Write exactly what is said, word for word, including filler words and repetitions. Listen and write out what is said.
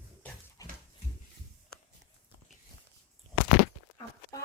아빠.